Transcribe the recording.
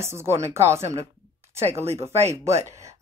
That's what's going to cause him to take a leap of faith. But